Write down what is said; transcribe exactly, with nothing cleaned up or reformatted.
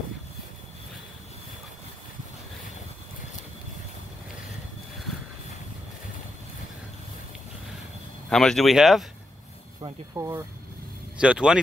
How much do we have? twenty-four. So twenty.